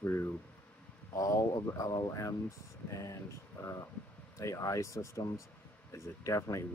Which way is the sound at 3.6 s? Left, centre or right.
Left.